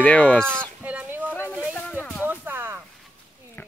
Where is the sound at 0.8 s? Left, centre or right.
Right.